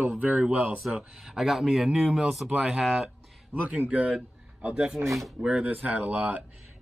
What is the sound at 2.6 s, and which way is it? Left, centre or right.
Speech, centre.